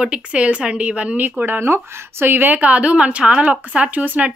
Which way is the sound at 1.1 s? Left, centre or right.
Right.